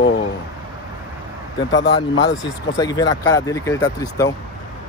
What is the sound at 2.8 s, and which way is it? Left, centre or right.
Speech, centre.